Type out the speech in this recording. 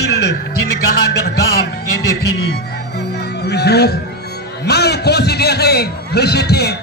D'une grandeur d'âme indéfinie, toujours mal considéré, rejeté.